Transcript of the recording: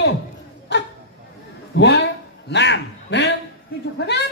Dua. Enam. Enam. 76.